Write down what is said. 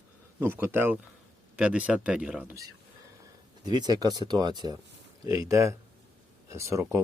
Ну, в котел 55 градусів. Дивіться, яка ситуація. Йде 40.